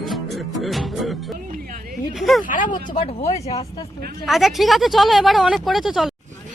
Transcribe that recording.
খারাপ হচ্ছে, বাট হয়েছে আস্তে আস্তে হচ্ছে। আচ্ছা ঠিক আছে, চলো, এবারে অনেক করেছো, চলো।